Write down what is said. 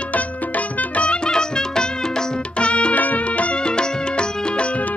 (no speech)